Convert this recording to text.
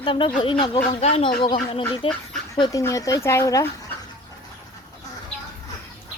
আমরা বলি নবগঙ্গা, নবগঙ্গা নদীতে প্রতিনিয়তই যায় ওরা।